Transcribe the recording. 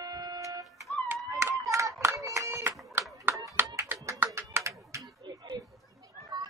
Good job, Phoebe.